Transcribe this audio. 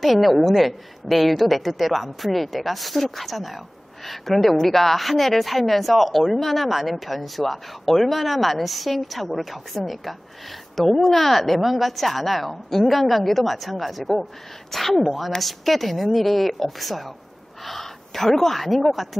있는 오늘, 내일도 내 뜻대로 안 풀릴 때가 수두룩하잖아요. 그런데 우리가 한 해를 살면서 얼마나 많은 변수와 얼마나 많은 시행착오를 겪습니까? 너무나 내 맘 같지 않아요. 인간관계도 마찬가지고 참 뭐 하나 쉽게 되는 일이 없어요. 별거 아닌 것 같은.